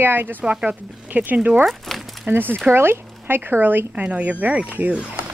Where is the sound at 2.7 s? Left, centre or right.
Right.